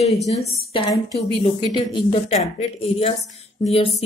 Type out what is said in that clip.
Regions tend to be located in the temperate areas near sea.